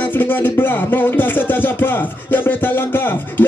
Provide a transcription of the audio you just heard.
Fling on the bra, mount a set as a path. You better lock off.